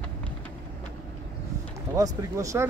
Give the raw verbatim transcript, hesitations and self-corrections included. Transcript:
А вас приглашали?